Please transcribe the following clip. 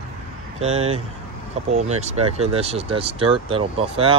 Okay, a couple of nicks back here. That's dirt that'll buff out.